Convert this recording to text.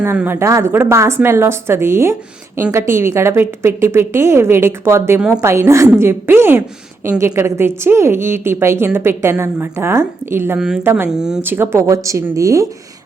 అనమాట. అది కూడా బాగా స్మెల్ వస్తుంది. ఇంకా టీవీ కాడ పెట్టి పెట్టి పెట్టి వేడెక్కిపోద్దేమో పైన అని చెప్పి ఇంక ఇక్కడికి తెచ్చి ఈ టీ పై కింద పెట్టాను అనమాట. ఇల్లంతా మంచిగా పొగొచ్చింది.